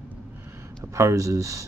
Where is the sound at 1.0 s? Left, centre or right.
Right.